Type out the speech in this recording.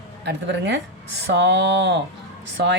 அடுத்து பாருங்க, சா. சா.